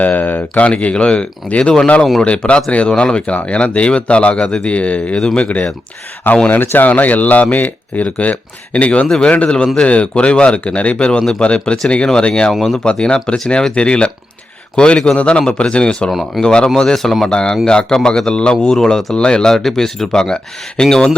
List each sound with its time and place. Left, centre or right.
0.0 s speech: left
0.6 s speech: left
6.5 s speech: left; by 12.5 s centre
12.5 s speech: centre
12.8 s speech: centre
17.2 s speech: centre